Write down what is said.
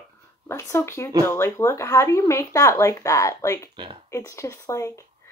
That's so cute though. Like, look, how do you make that like that? Like, yeah. It's just like.